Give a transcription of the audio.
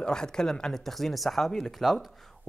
راح اتكلم عن التخزين السحابي ال cloud.